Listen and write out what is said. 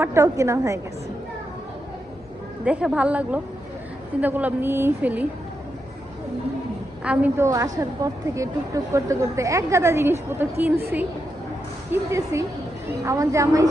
আমারটাও কেনা হয়ে গেছে, দেখে ভাল লাগলো, চিন্তা করলাম নিয়েই ফেলি। আমি তো আসার পর থেকে টুকটুক করতে করতে এক গাদা জিনিসপত্র কিনতেছি। আমার জামাই।